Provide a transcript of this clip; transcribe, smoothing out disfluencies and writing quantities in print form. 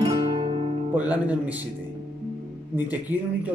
Por la menor mi 7. Ni te quiero ni te.